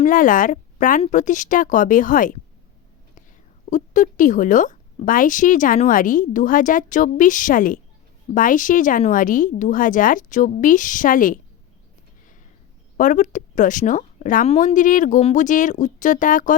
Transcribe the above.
রামলালার প্রাণ প্রতিষ্ঠা কবে হয়? উত্তরটি হল 22শে জানুয়ারি 2024 সালে। 22শে জানুয়ারি 2024 সালে। পরবর্তী প্রশ্ন, রাম মন্দিরের গম্বুজের উচ্চতা কত?